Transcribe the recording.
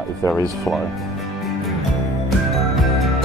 If there is flow.